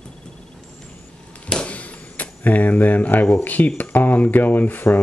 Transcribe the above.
And then I will keep on going from